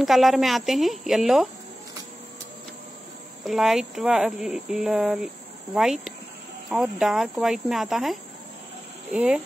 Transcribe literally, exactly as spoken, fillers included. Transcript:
Colour में आते हैं, yellow, light white और डार्क वाइट में आता है ये।